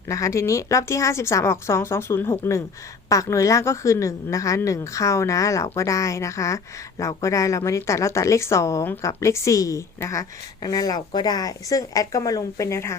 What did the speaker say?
นะคะ ทีนี้รอบที่ 53 ออก 2 2 0 6 1 ปักหน่วยล่างก็คือ 1 นะคะ 1 เข้านะ เราก็ได้นะคะ เราก็ได้เราไม่ได้ตัดเราตัดเลข 2 กับเลข 4 นะคะ ดังนั้นเราก็ได้ ซึ่งแอดก็มาลงเป็นแนวทาง